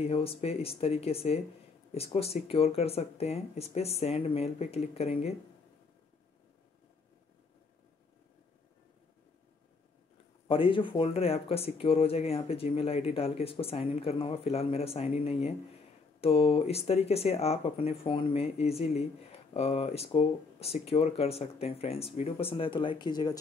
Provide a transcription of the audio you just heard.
है उस पर इस तरीके से इसको सिक्योर कर सकते हैं। इस पर सेंड मेल पे क्लिक करेंगे और ये जो फोल्डर है आपका सिक्योर हो जाएगा। यहाँ पे जीमेल आईडी डाल के इसको साइन इन करना होगा। फ़िलहाल मेरा साइन इन नहीं है। तो इस तरीके से आप अपने फ़ोन में इजीली इसको सिक्योर कर सकते हैं। फ्रेंड्स, वीडियो पसंद आए तो लाइक कीजिएगा।